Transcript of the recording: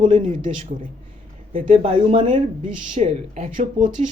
বলে নির্দেশ করে। এতে বায়ুমানের বিশ্বের 125।